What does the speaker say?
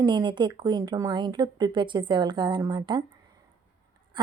నేనైతే ఎక్కువ మా ఇంట్లో ప్రిపేర్ చేసేవాళ్ళు కాదనమాట.